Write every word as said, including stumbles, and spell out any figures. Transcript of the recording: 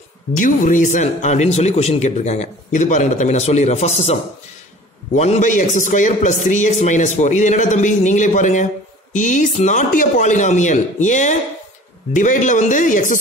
Give reason அப்படின்னு சொல்லி question கேட்டிருக்காங்க. இது பாருங்க தம்பி, நான் சொல்லிடுறேன். First sum one by x square plus three x minus four. இது என்னடா தம்பி, நீங்களே பாருங்க. Is not a polynomial. ஏன்? டிவைட்ல வந்து எக்ஸ்.